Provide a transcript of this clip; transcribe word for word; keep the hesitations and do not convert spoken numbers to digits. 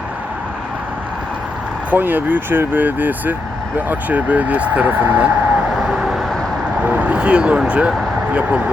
Konya Büyükşehir Belediyesi ve Akşehir Belediyesi tarafından iki yıl önce yapıldı.